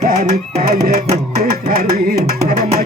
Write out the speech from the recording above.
காரி தாயே புத்துக்காரி. அவ.